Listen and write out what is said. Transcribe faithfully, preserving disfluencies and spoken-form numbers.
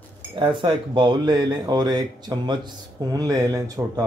ऐसा एक बाउल ले लें और एक चम्मच स्पून ले लें छोटा।